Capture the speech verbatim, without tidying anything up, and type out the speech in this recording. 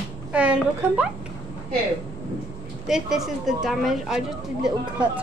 And we'll come back. Who? This, this is the damage. I just did little cuts.